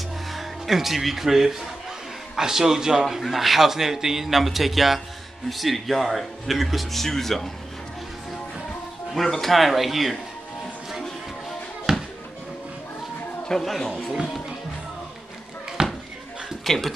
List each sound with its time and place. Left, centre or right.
0.3 s a man's voice: centre
9.1 s speech: centre
11.9 s music: centre
13.5 s speech: centre
15.8 s a sound: centre
16.6 s speech: centre